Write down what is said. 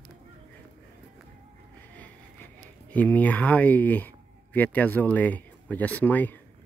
Hemi hae viateazole majasmai.